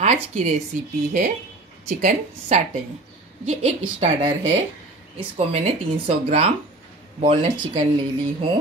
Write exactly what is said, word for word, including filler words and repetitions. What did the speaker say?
आज की रेसिपी है चिकन साटे। ये एक स्टार्टर है। इसको मैंने तीन सौ ग्राम बोनलेस चिकन ले ली हूँ।